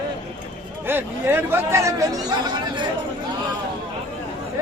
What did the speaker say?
ఏడుకొస్తారే.